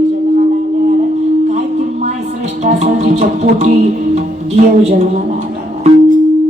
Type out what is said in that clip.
जन्माला आल्यावर काय ती माय श्रेष्ठ असेल जिच्या पोटी देव जन्माला आला.